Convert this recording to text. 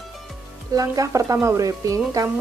Langkah pertama wrapping, kamu